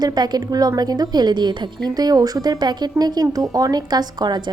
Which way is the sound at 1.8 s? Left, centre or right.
Right.